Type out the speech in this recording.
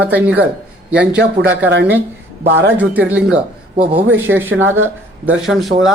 निगळ यांच्या पुढाकाराने 12 ज्योतिर्लिंग व भव्य शेषनाग दर्शन सोहळा.